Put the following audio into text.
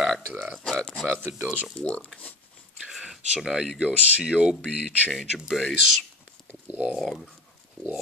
Back to that. That method doesn't work. So now you go COB, change of base, log, log.